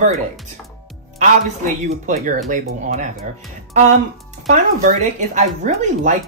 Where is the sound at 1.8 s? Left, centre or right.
Right.